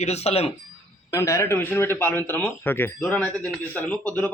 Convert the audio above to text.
ఇటు ఇస్తలేము మేము, direct machine పెట్టి పాలు వింటున్నాము. ఓకే. దూరాన్ని అయితే దీనికి ఇస్తలేము. పొద్దున.